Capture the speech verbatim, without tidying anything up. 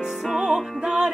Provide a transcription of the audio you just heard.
そう誰。